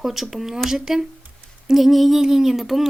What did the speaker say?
Хочу помножити. Ні, ні, ні, ні, ні, не помножити.